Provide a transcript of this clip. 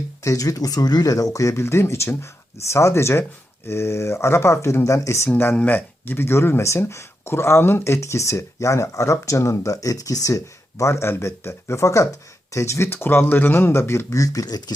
Tecvid usulüyle de okuyabildiğim için sadece Arap harflerinden esinlenme gibi görülmesin. Kur'an'ın etkisi, yani Arapçanın da etkisi var elbette. Ve fakat tecvid kurallarının da büyük bir etkisi.